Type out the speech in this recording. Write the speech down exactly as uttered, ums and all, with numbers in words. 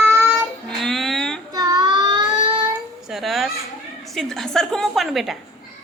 હમ ત્રણ. સરસ. સીધું સરખું મૂકવાનું બેટા.